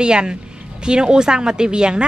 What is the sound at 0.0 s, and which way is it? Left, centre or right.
Speech, right.